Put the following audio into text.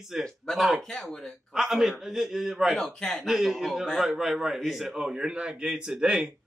But not Cat would have. I mean, right. You know, Cat not gonna hold back. Right. He said, "Oh, you're not gay today.